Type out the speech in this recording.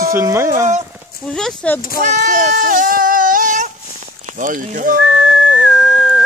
Filmer, hein? Faut juste se brancher un peu. Non, il est correct.